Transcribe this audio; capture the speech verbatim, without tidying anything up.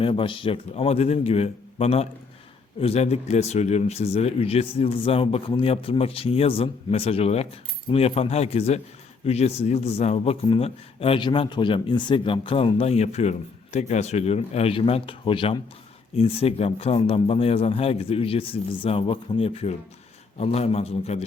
Başlayacaktır. Ama dediğim gibi bana özellikle söylüyorum sizlere, ücretsiz yıldızname bakımını yaptırmak için yazın mesaj olarak. Bunu yapan herkese ücretsiz yıldızname bakımını Ercüment Hocam Instagram kanalından yapıyorum. Tekrar söylüyorum, Ercüment Hocam Instagram kanalından bana yazan herkese ücretsiz yıldızname bakımını yapıyorum. Allah'a emanet olun kardeşim.